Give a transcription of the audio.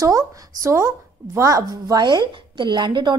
So while they landed on